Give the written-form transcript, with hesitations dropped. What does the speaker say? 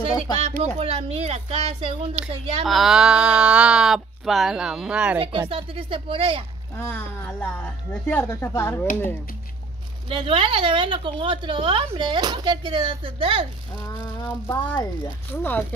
Cada poco la mira, cada segundo se llama. Ah, pa la madre. Dice que está triste por ella. Ah, es cierto, chaparro. Duele. Le duele de verlo con otro hombre, eso que él quiere dar a entender. Ah, vaya. No,